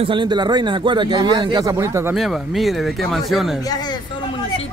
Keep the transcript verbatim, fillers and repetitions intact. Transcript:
En San León de la Reina, ¿se acuerda que ahí vienen casas bonitas también, va? Mire, ve qué mansiones. Un viaje de solo municipio.